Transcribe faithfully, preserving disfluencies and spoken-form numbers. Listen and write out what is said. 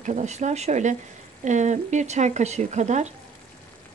Arkadaşlar şöyle bir çay kaşığı kadar.